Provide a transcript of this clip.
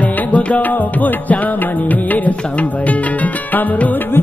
گدو پچاں منی ہیر سمبئی۔ ہمروچ۔